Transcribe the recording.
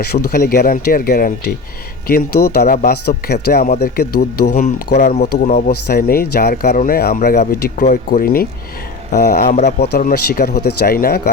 শুধু খালি গ্যারান্টি আর গ্যারান্টি, কিন্তু তারা বাস্তব ক্ষেত্রে আমাদেরকে দুধ দোহন করার মতো কোনো অবস্থায় নেই, যার কারণে আমরা গাভীটি ক্রয় করিনি। আমরা প্রতারণার শিকার হতে চাই না।